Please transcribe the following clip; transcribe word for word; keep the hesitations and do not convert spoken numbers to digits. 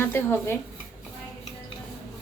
হবে।